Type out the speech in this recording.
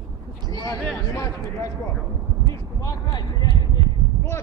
Внимательно, внимательно, игроков. Миш, помогай, теряй мяч.